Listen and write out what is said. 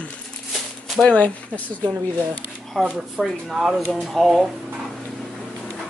But anyway, this is going to be the Harbor Freight and AutoZone haul.